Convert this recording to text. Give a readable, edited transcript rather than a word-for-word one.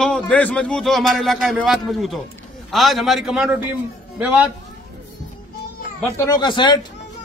हो, देश मजबूत हो, हमारे इलाका मेवात मजबूत हो। आज हमारी कमांडो टीम मेवात बर्तनों का सेट।